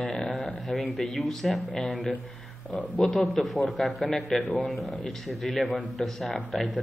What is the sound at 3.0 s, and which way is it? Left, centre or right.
Speech, centre.